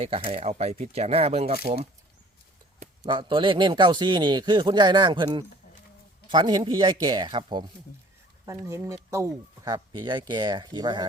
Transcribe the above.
ก็ให้เอาไปพิจารณาเบิ่งครับผม เนาะตัวเลขเน้น94นี่คือคุณยายนางเพิ่น ฝันเห็นผียายแก่ครับผม มันเห็นในตู้ ครับผียายแก่ที่มาหา